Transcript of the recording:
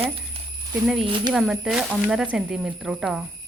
പിന്നെ വീതി വന്നിട്ട് 1.5 സെൻറ്റിമീറ്റർ കേട്ടോ.